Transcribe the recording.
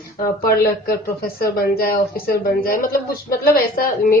पढ़ लिख कर प्रोफेसर बन जाए, ऑफिसर बन जाए, मतलब कुछ मतलब ऐसा।